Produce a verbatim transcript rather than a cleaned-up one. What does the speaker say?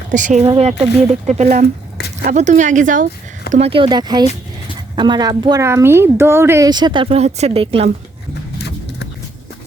তো সেইভাবে একটা বিয়ে দেখতে পেলাম। আব্বু তুমি আগে যাও, তোমাকেও দেখাই। আমার আব্বু আর আমি দৌড়ে এসে তারপর হচ্ছে দেখলাম।